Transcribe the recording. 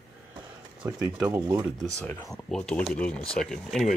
It's like they double loaded this side. We'll have to look at those in a second. Anyway.